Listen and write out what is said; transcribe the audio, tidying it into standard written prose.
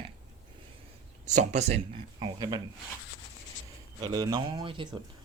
2%นะเอาให้มัน error น้อยที่สุด